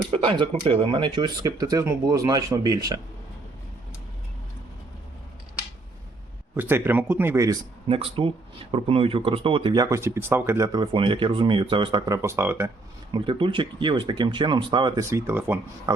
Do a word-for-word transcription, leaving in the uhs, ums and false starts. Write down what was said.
Без питань, закрутили. У мене чогось скептицизму було значно більше. Ось цей прямокутний виріз NexTool пропонують використовувати в якості підставки для телефону. Як я розумію, це ось так треба поставити мультитульчик і ось таким чином ставити свій телефон. Але